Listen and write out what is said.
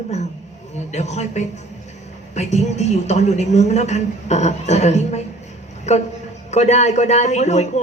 เปล่า เดี๋ยวค่อยไปทิ้งที่อยู่ตอนอยู่ในเมืองแล้วกัน อ่ะ ทิ้งไป ก็ได้ก็ได้ ไปด้วย